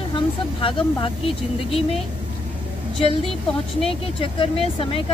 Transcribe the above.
हम सब भागम भाग की जिंदगी में जल्दी पहुंचने के चक्कर में समय का।